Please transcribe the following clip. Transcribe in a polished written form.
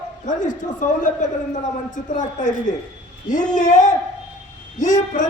ಕನಿಷ್ಠ ಸೌಲಭ್ಯಗಳಿಂದ ನಾವು ವಂಚಿತರಾಗ್ತಾ ಇದೀವಿ. ಇಲ್ಲಿ ಈ.